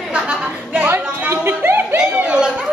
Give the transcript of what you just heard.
Ulang tahun.